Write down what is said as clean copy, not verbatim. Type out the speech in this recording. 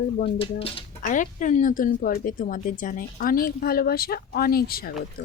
বন্ধুরা, আর একটা নতুন পর্বে তোমাদের জানাই অনেক ভালোবাসা, অনেক স্বাগত।